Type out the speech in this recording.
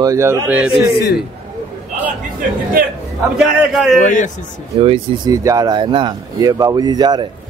2000 रुपये भी सीसी। अब जाएगा ये। वही सीसी जा रहा है ना, ये बाबूजी जा रहे।